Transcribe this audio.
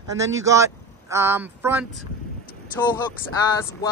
And then you got front tow hooks as well.